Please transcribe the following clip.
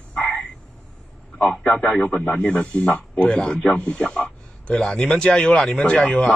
唉，哦，家家有本难念的经啊，我只能这样子讲啊。对啦，你们加油啦，你们加油啊！